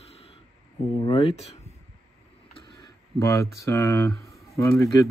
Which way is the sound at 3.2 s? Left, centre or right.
Centre.